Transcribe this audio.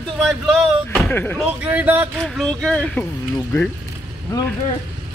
To my vlog! Vlogger na ako, vlogger! Vlogger? Vlogger.